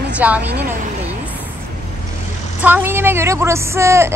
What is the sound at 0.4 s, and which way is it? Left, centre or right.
Speech, right.